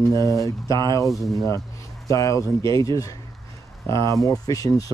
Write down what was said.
Dials and gauges. More fishing.